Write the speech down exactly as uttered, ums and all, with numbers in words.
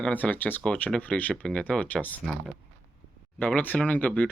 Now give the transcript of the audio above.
కానీ సెలెక్ట్ చేసుకోవచ్చు అండి. ఫ్రీ షిప్పింగ్ అయితే వచ్చేస్తుందండి. డబుల్ ఎక్స్ఎల్ ఇంకా బ్యూటీ.